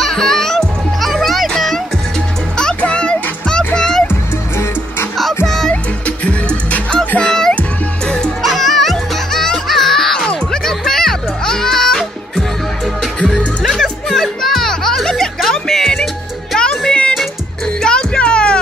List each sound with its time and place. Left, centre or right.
0.0 s music: centre
2.5 s music: centre
5.5 s music: centre
6.0 s music: left
8.4 s music: centre; by 18.6 s left